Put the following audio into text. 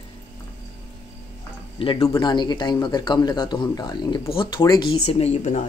लड्डू बनाने के टाइम अगर कम लगा तो हम डालेंगे। बहुत थोड़े घी से मैं ये बना।